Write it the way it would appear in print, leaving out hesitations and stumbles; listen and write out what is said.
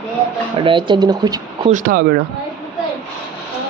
એટલે અત્યાર દિન ખુશ ખુશ થવા બેડો.